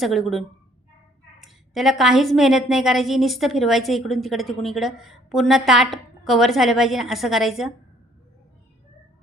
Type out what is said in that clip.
सगळीकडून. त्याला काहीच मेहनत नाही करायची, नुसतं फिरवायचं इकडून तिकडं, तिकडून इकडं. पूर्ण ताट कवर झालं पाहिजे असं करायचं.